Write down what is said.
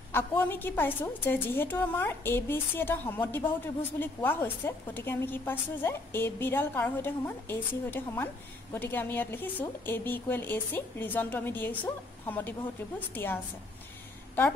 আকৌ আমি কি পাইছোঁ যে যিহেতু আমাৰ ABC এটা সমদ্বিবাহু ত্ৰিভুজ বুলি কোৱা হৈছে, গতিকে আমি কি পাইছোঁ যে ABডাল কাৰ সৈতে সমান? AC সৈতে সমান। গতিকে আমি ইয়াত লিখিছোঁ AB equal AC। ৰিজনটো আমি দি আহিছোঁ, সমদ্বিবাহু ত্ৰিভুজ দিয়া আছে। তাৰ।